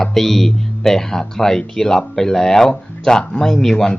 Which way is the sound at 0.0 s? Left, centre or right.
Centre.